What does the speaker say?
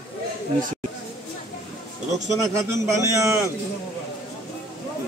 Roksana Khatun Banian.